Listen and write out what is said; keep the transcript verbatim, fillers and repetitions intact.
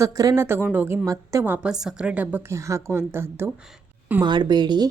ಸಕ್ಕರೆನ ತಗೊಂಡೋಗಿ ಮತ್ತೆ ವಾಪಸ್ ಸಕ್ಕರೆ ಡಬ್ಬಕ್ಕೆ ಹಾಕುವಂತಹದ್ದು ಮಾಡಬೇಡಿ.